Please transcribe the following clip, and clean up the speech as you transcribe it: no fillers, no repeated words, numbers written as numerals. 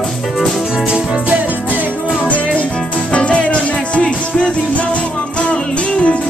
I said, hey, come on, baby, later next week, 'cause you know I'm gonna lose.